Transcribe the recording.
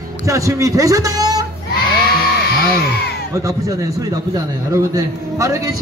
자, 준비 되셨나요? 네. 아유, 나쁘지 않아요. 소리 나쁘지 않아요. 여러분들 빠르게.